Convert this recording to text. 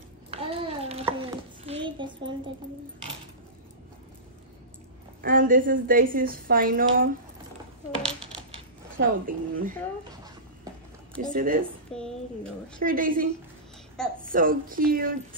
Oh, I didn't see this one. Didn't. And this is Daisy's final clothing. You see this? Here, Daisy. So cute.